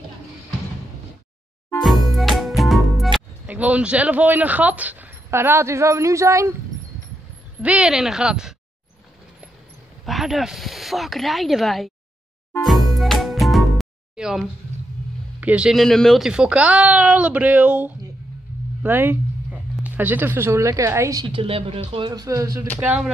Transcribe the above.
Ik woon zelf al in een gat. Maar raad eens waar we nu zijn? Weer in een gat. Waar de fuck rijden wij? Jan, heb je zin in een multifocale bril? Nee. Nee? Hij zit even zo lekker ijsje te lebberen. Gewoon even zo de camera.